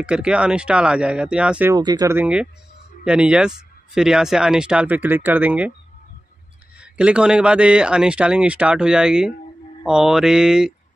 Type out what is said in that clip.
करके अनइंस्टॉल आ जाएगा। तो यहाँ से ओके कर देंगे, यानी यस। फिर यहाँ से अनइंस्टॉल पे क्लिक कर देंगे। क्लिक होने के बाद ये अनइंस्टॉलिंग स्टार्ट हो जाएगी और ये।